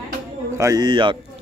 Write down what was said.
ใครอยาก